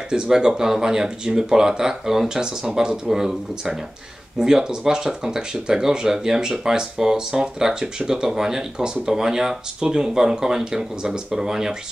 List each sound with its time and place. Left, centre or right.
0.1 s speech: centre